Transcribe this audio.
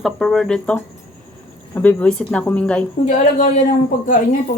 Tupperware dito. Nabibwisit na ako, Mingay. Hindi alagayan ng pagkain niya.